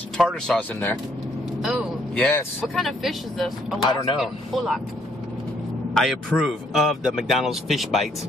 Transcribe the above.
Tartar sauce in there. Oh. Yes. What kind of fish is this? I don't know. Pollock. I approve of the McDonald's fish bites.